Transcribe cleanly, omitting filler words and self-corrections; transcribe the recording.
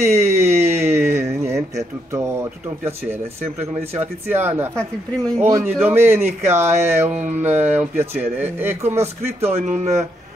Niente, è tutto un piacere, sempre come diceva Tiziana, Infatti il primo invito. Ogni domenica è un piacere. E come ho scritto in un